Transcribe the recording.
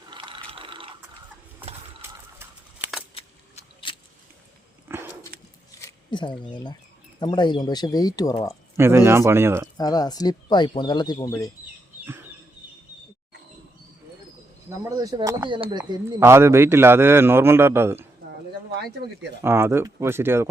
ഈ സാധനം അതല്ല നമ്മുടെ കയ്യിലുണ്ട്, പക്ഷെ വെയിറ്റ് കുറവാണ്. ഇത് ഞാൻ പണിഞ്ഞതാ. അതാ സ്ലിപ്പായി പോകുന്നു വെള്ളത്തിൽ പോകുമ്പോഴേ. നമ്മുടെ പക്ഷെ വെള്ളത്തിൽ ചെല്ലുമ്പോഴേ തെന്നി. അത് വെയിറ്റ് ഇല്ല, അത് നോർമൽ ഡാട്ടാ അത്. നമ്മൾ വാങ്ങിച്ചപ്പോൾ കിട്ടിയതാ. ആ, അത് ശരിയാ.